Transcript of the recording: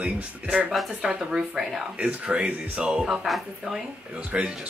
They're about to start the roof right now. It's crazy. So how fast it's going? It was crazy just